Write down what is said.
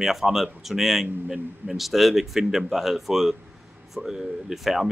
Mere fremad på turneringen, men stadigvæk finde dem, der havde fået lidt færre.